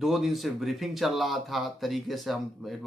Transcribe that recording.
2 दिन से ब्रीफिंग चल रहा था तरीके से हम।